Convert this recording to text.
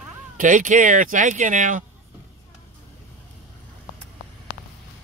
Take care. Thank you now.